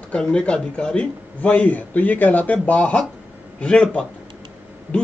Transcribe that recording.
करने का अधिकारी वही है। तो ये कहलाते हैं वाहक ऋण पत्र।